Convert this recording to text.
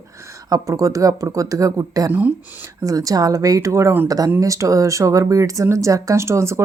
అప్పుడు కొద్దిగా అప్పుడు కొద్దిగా కుట్టాను. అసలు చాలా వెయిట్ కూడా ఉంటుంది. అన్ని sugar beads, zircon stones కూడా.